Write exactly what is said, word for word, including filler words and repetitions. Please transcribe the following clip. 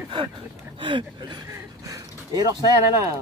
Aerox na yan, ano?